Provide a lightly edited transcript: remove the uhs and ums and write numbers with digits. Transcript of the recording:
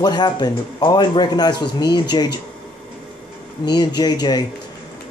What happened? All I recognized was me and JJ.